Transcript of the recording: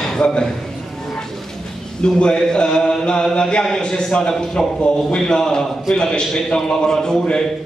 Vabbè. Dunque, la diagnosi è stata purtroppo quella che spetta a un lavoratore.